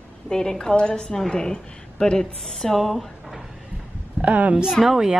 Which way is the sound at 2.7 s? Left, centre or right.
Centre.